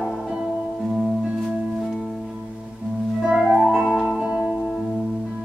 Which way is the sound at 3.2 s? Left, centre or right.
Centre.